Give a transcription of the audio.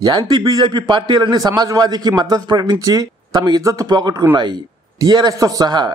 Anti BJP పార్టీలన్నీ సమాజ్వాదీకి మద్దతు ప్రకటించి తమ ఇజ్జత్తు పోగొట్టుకున్నాయి, టీఆర్ఎస్తో సహా.